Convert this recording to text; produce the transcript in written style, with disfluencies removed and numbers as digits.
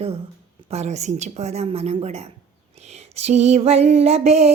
పరవశించిపోదాం మనం కూడా. శ్రీవల్లభే.